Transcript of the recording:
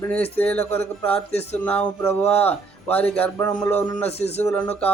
గర్భిణీ స్త్రీల కొరకు ప్రార్థిస్తున్నాము ప్రభువా. వారి గర్భంలో ఉన్న శిశువులను.